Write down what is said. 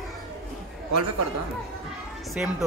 Call back करतो. Same.